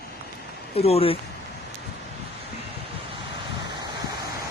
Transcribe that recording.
Rury.